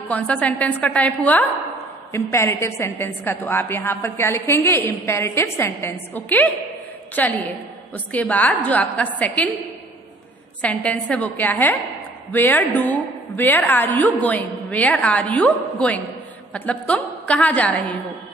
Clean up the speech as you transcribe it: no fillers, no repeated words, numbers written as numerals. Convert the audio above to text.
कौन सा सेंटेंस का टाइप हुआ? इंपेरेटिव सेंटेंस का। तो आप यहाँ पर क्या लिखेंगे? Imperative sentence. Okay, चलिए उसके बाद जो आपका सेकंड सेंटेंस है वो क्या है? Where are you going, where are you going, मतलब तुम कहाँ जा रहे हो।